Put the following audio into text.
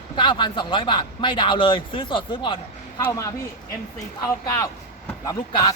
9,200 บาท ไม่ดาวน์เลย ซื้อสดซื้อผ่อนเข้ามาพี่ MC 99ลำลูกกา